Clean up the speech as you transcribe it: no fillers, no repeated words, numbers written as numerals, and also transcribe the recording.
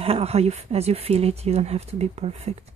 As you feel it, you don't have to be perfect.